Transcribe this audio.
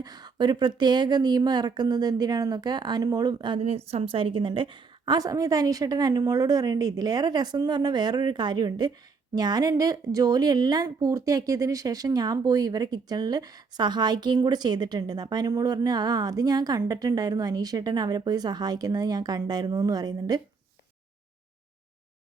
ഒരു പ്രത്യേക നിയമം ഇറക്കുന്നത് എന്തിനാണെന്നൊക്കെ അനുമോളും അതിന് സംസാരിക്കുന്നുണ്ട്. ആ സമയത്ത് അനീഷേട്ടൻ അനുമോളോട് പറയുന്നുണ്ട്, ഇതിലേറെ രസം എന്ന് പറഞ്ഞാൽ വേറൊരു കാര്യമുണ്ട്, ഞാൻ എന്റെ ജോലിയെല്ലാം പൂർത്തിയാക്കിയതിന് ശേഷം ഞാൻ പോയി ഇവരെ കിച്ചണിൽ സഹായിക്കുകയും കൂടെ ചെയ്തിട്ടുണ്ടെന്ന്. അപ്പോൾ അനുമോൾ പറഞ്ഞു, അത് ഞാൻ കണ്ടിട്ടുണ്ടായിരുന്നു, അനീഷേട്ടൻ അവരെ പോയി സഹായിക്കുന്നത് ഞാൻ കണ്ടായിരുന്നു എന്ന് പറയുന്നുണ്ട്.